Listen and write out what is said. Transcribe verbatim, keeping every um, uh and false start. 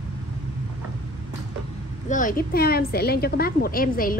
Rồi tiếp theo em sẽ lên cho các bác một em giày.